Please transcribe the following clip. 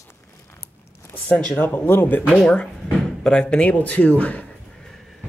Cinch it up a little bit more, but I've been able to